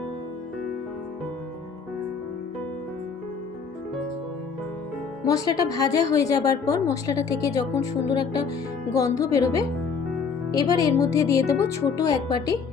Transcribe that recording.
মশলাটা ভাজা হয়ে যাবার পর মশলাটা থেকে যখন সুন্দর একটা গন্ধ বেরোবে, এবার এর মধ্যে দিয়ে দেবো ছোট এক বাটি।